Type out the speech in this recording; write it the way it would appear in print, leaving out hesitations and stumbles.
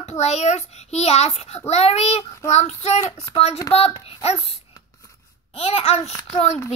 Players, he asked. Larry, Lobster, SpongeBob, and Strong.